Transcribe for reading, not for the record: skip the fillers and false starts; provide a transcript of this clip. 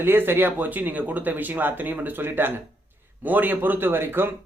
அதுலேயே சரியா போச்சு, நீங்க கொடுத்த விஷயங்கள் அத்தனையும் என்று சொல்லிட்டாங்க. மோடியை பொறுத்த வரைக்கும்.